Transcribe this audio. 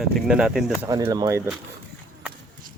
Tingnan natin doon sa kanila, mga idol.